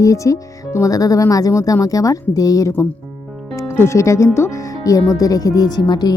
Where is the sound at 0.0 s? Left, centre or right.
Left.